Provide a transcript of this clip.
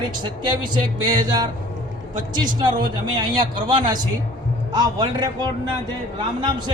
તારીખ 27/1/2025ના રોજ અમે અહીંયા કરવાના છીએ. આ વર્લ્ડ રેકોર્ડના જે રામનામ છે.